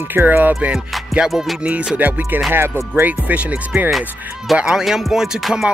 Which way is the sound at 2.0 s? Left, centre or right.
Right.